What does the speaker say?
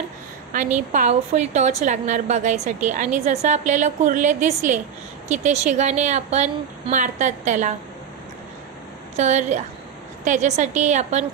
आणि powerful torch लागणार बघायसाठी. आणि जसं आपल्याला कुर्ले दिसले की ते शिगाने आपण मारतात त्याला, तर त्याच्यासाठी आपण.